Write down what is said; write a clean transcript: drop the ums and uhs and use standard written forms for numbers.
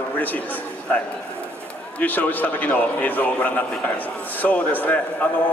嬉しいです。はい。優勝した時の映像をご覧になっていかがですか。そうですね。